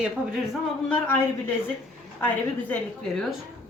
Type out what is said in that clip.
Yapabiliriz ama bunlar ayrı bir lezzet, ayrı bir güzellik veriyor.